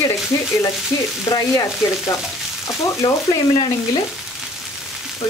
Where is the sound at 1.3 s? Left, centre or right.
Left.